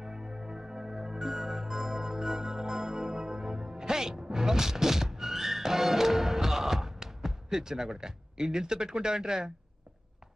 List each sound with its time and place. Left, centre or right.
0.0 s music: centre